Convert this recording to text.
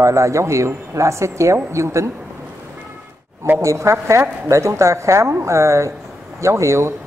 Gọi là dấu hiệu Lasègue chéo dương tính. Một nghiệm pháp khác để chúng ta khám dấu hiệu.